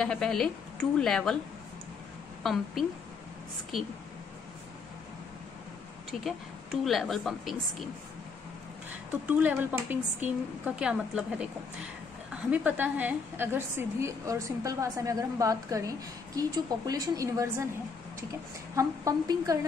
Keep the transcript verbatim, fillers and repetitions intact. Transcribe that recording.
है पहले two level pumping scheme, ठीक है, two level pumping scheme. तो two level pumping scheme का क्या मतलब है, देखो हमें पता है, अगर सीधी और सिंपल भाषा में अगर हम बात करें कि जो पॉपुलेशन इन्वर्जन है, ठीक है, हम पंपिंग करना।